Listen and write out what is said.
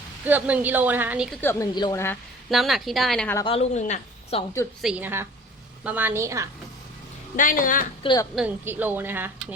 เกือบ1กิโลนะคะ อันนี้ก็เกือบ1กิโลนะคะ น้ำหนักที่ได้นะคะ แล้วก็ลูกหนึ่งหนัก 2.4 นะคะ ประมาณนี้ค่ะ ได้เนื้อเกือบ1กิโลนะคะ